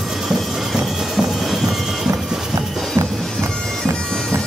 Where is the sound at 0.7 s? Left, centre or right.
Centre.